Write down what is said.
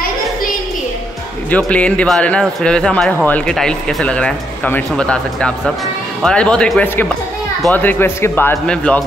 इधर प्लेन भी है। जो प्लेन दीवार है ना, उस वजह से हमारे हॉल के टाइल्स कैसे लग रहे हैं कमेंट्स में बता सकते हैं आप सब। और आज बहुत रिक्वेस्ट के बाद मैं व्लॉग।